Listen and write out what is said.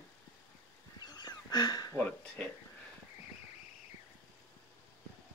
What a tit.